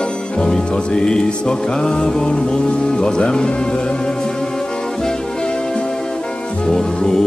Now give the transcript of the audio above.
Amit az éjszakában mond az ember, forró.